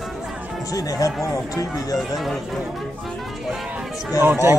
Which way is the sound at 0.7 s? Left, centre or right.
Left.